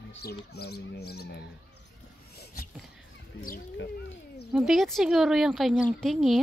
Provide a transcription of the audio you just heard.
Sulit namin yung ano namin. Peacock. Mabigat siguro yung kanyang tingin.